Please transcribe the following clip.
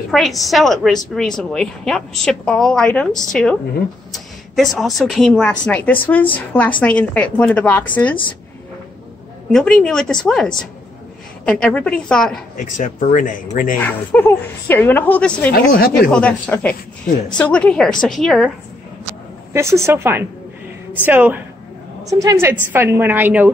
Price, sell it reasonably. Yep. Ship all items too. Mm-hmm. This also came last night. This was last night in one of the boxes. Nobody knew what this was. And everybody thought... Except for Renee. Renee knows what it is. Here, you want to hold this? Maybe I will happily hold this. Okay. Yes. So look at here. So here, this is so fun. So sometimes it's fun when I know